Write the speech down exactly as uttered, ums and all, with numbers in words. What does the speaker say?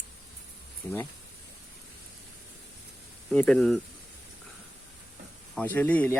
เห็นไหม นี่เป็น หอยเชอรี่เลี้ยง